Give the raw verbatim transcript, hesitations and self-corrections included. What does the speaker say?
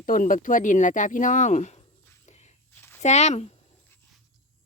ต้นบักทั่วดินละจ้าพี่น้อง แซม